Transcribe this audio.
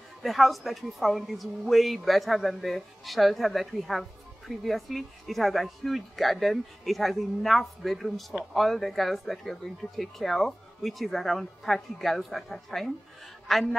The house that we found is way better than the shelter that we have previously. It has a huge garden. It has enough bedrooms for all the girls that we are going to take care of, which is around 30 girls at a time. And